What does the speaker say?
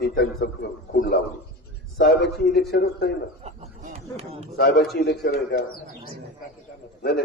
त्यांचं खूण लावली. साहेबाची इलेक्शनच नाही ना. साहेबाची इलेक्शन आहे का? नाही.